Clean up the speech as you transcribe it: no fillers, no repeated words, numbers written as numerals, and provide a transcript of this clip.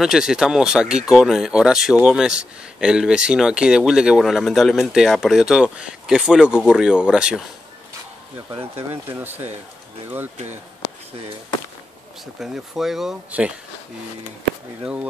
Noches, estamos aquí con Horacio Gómez, el vecino aquí de Wilde, que bueno, lamentablemente ha perdido todo. ¿Qué fue lo que ocurrió, Horacio? Y aparentemente, no sé, de golpe se prendió fuego. Sí. Y no hubo